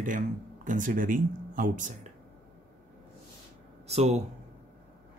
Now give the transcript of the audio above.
I am considering outside. So.